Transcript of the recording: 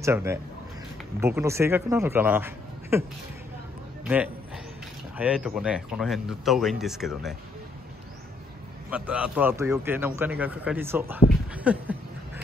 ちゃうね。僕の性格なのかな。ね、早いとこね、この辺塗った方がいいんですけどね。また後々余計なお金がかかりそう。